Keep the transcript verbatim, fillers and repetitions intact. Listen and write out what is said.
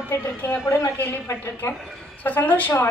கொடுத்துட்டு இருக்கீங்க கூட நான் கேள்விப்பட்டிருக்கேன். ஸோ சந்தோஷம்.